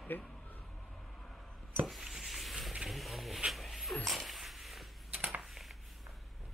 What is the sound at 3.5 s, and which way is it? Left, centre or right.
Dog, centre.